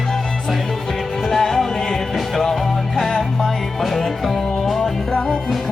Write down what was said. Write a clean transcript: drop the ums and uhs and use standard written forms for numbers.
ใส่ลูกบิดแล้วรีบปิดกลอนแถมไม่เปิดตอนรับ